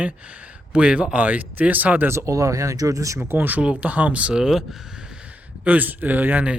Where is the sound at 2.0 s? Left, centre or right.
Right.